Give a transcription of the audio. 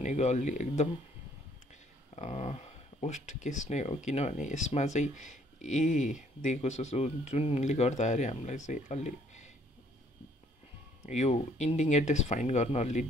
भनेको अलि एकदम वर्स्ट केस नै हो, किनभने यसमा चाहिँ ए दिएको छ। सो जुनले गर्दाखेरि हामीलाई चाहिँ अलि यो ending address find गर्न अलि।